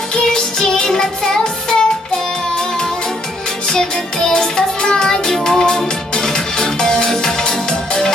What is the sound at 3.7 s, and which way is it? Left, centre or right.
Music, centre.